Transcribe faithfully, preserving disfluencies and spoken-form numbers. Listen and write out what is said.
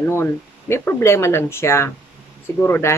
May problema lang siya. Siguro dahil